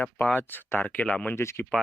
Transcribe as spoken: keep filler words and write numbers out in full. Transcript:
पाच तारखेला म्हणजेच की पाच.